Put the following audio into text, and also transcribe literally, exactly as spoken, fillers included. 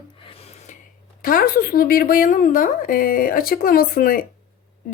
Tarsuslu bir bayanın da e, açıklamasını.